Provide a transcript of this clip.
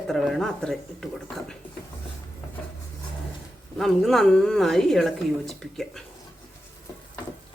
എത്ര വേണോ അത്ര ഇട്ട് കൊടുക്കാം. നമുക്ക് നന്നായി ഇളക്കി യോജിപ്പിക്കാം.